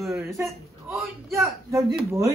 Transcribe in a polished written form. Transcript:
둘, 셋. 야, 니 뭐?